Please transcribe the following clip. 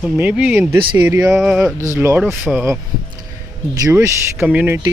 So maybe in this area there's a lot of Jewish community.